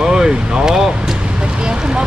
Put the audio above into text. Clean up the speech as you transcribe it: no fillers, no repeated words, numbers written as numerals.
Ơi, nó.